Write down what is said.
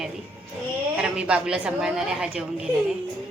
आधी, कारण मी बाबूला सांभाळणार आहे, हा जेवून घेणार आहे.